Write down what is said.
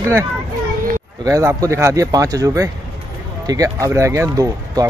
तो गाइस आपको दिखा दिए 5 अजूबे, ठीक है, अब रह गए 2, तो।